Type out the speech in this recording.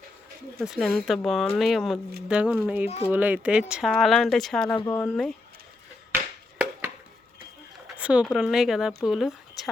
అసలు ఎంత బాగున్నాయో, ముద్దగా ఉన్నాయి పూలు అయితే. చాలా అంటే చాలా బాగున్నాయి. సూపర్ ఉన్నాయి కదా పూలు.